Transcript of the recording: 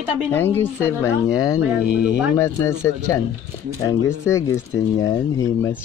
Ang gusto pa niyan, hihimas na sa tiyan. Ang gusto-gusto niyan, himas.